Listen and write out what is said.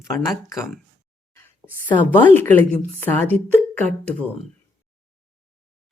வணக்கம். சவால்களையும் சாதித்து காட்டுவோம்.